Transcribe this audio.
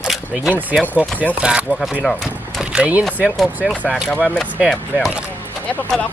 ได้ยินเสียงคกเสียงสากว่าครับพี่น้อง ได้ยินเสียงคกเสียงสากก็ว่ามันแซ่บแล้ว แล้วพอเขาเอา